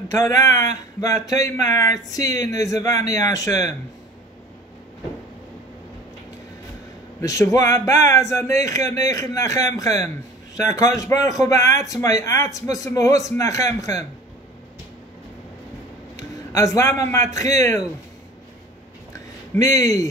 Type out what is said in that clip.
תורה, ותאמר ציון עזבני השם. בשבוע הבא אז אנכי אנכי מנחמכם, שהקדוש ברוך הוא בעצמו, עצמוס ומהוס מנחמכם. אז למה מתחיל?